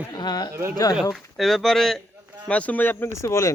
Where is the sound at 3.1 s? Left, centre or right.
Left.